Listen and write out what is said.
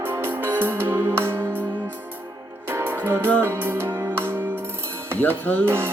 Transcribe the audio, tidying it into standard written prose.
Kararlı yatağım.